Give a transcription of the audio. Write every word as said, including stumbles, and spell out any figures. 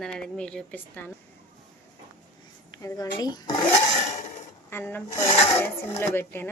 అనేది మీకు చూపిస్తాను. ఇదిగోండి, అన్నం పొయ్యి సిమ్లో పెట్టాను.